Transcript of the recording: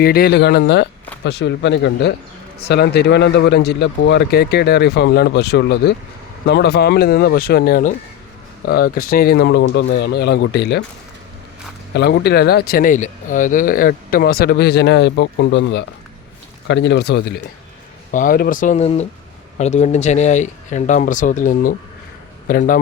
വീഡിയോയിൽ കാണുന്ന പശു വിൽപ്പനയ്ക്കുണ്ട്. സ്ഥലം തിരുവനന്തപുരം ജില്ല പൂവാർ KK diary ഫാമിലാണ് പശു ഉള്ളത്. നമ്മുടെ ഫാമിൽ നിന്ന് പശു തന്നെയാണ്. കൃഷ്ണഗിരി നമ്മൾ കൊണ്ടുവന്നതാണ്. എളംകുട്ടിയിലല്ല, ചെന്നൈയിൽ. അതായത് 8 മാസം അടുപ്പിച്ച് ചെന്നൈ കൊണ്ടുവന്നതാണ് കടിഞ്ഞിൽ പ്രസവത്തിൽ. അപ്പോൾ ആ ഒരു പ്രസവം നിന്ന് അടുത്ത് വീണ്ടും ചെനയായി രണ്ടാം പ്രസവത്തിൽ നിന്നു. രണ്ടാം.